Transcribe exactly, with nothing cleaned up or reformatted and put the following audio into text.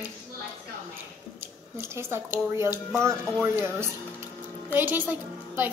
This tastes like Oreos, burnt Oreos. They taste like, like.